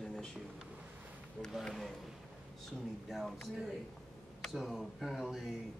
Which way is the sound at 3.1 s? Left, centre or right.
Centre.